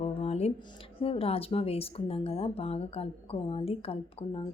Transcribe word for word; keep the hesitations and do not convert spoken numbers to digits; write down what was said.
రాజ్మా వేసుకున్నాం కదా, బాగా కలుపుకోవాలి. కలుపుకున్నాక.